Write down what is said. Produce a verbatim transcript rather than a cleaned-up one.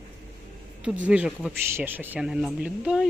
Тут знижок вообще щось я не наблюдаю.